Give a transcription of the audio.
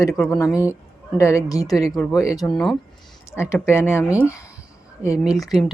তৈরি করবো না, আমি ডাইরেক্ট ঘি তৈরি করব। এজন্য একটা প্যানে আমি এই মিল্ক ক্রিমটা।